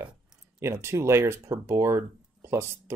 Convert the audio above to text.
you know, 2 layers per board plus